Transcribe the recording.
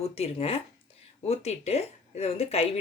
ஊற்றிடுங்க. ஊற்றிட்டு இதை வந்து.